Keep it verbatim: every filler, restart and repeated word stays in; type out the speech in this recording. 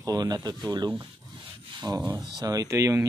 Ako natutulog. Oo. So ito yung